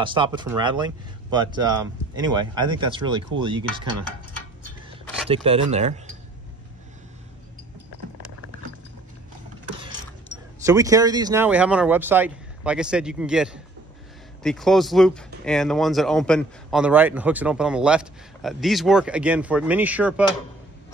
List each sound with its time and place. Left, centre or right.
0.0 s speech: centre
5.3 s speech: centre
10.6 s speech: centre